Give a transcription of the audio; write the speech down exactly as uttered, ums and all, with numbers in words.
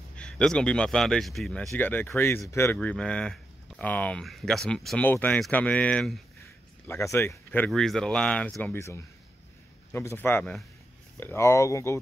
This is gonna be my foundation piece, man. She got that crazy pedigree, man. Um, got some, some more things coming in. Like I say, pedigrees that align. It's gonna be some, it's gonna be some fire, man. But it's all gonna go.